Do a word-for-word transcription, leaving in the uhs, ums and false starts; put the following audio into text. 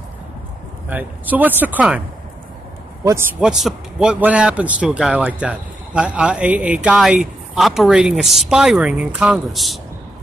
Right? So what's the crime? What's what's the what what happens to a guy like that? Uh, uh, a, a guy operating a spy ring in Congress.